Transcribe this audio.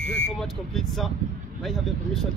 Drill format complete, sir. May I have your permission?